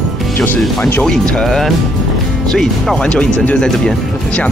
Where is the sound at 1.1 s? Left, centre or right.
Centre.